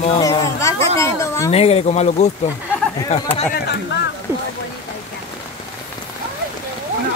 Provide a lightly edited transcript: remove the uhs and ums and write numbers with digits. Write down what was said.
De verdad está cayendo bajo. Negre con malos gustos.